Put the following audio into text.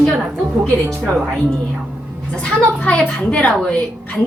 생겨났고 그게 내추럴 와인이에요. 그래서 산업화의 반대라고.